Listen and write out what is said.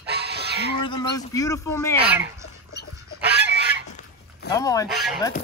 You are the most beautiful man. Come on, let's